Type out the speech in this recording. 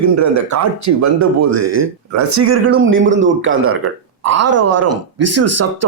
அந்த காட்சி வந்தபோது ரசிகர்களும் நிமிர்ந்து உட்கார்ந்தார்கள். ஆரவாரம், விசில் சத்தம்.